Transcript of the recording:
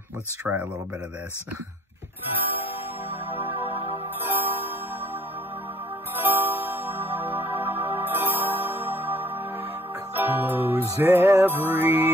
Let's try a little bit of this. Close every